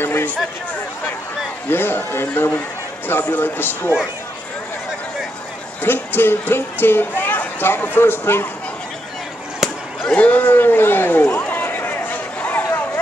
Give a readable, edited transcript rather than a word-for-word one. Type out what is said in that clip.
And then we tabulate the score. Pink team, top of first, pink. Oh!